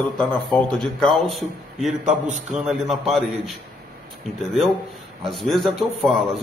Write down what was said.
Está na falta de cálcio e ele está buscando ali na parede, entendeu? Às vezes é o que eu falo, às